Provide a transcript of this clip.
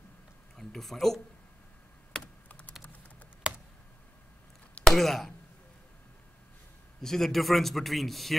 Undefined. Oh! Look at that. You see the difference between here?